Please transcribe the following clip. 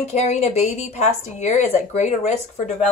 Carrying a baby past a year is at greater risk for developing.